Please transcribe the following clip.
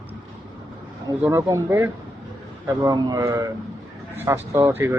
ওজনও কমবে এবং স্বাস্থ্য ঠিক হয়ে।